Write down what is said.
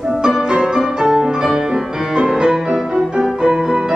(no speech)